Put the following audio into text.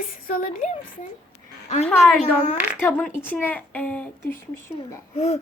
Sessiz olabilir misin? Aynen Pardon, ya. kitabın içine düşmüşüm de.